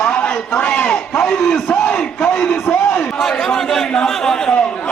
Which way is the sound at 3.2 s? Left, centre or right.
Centre.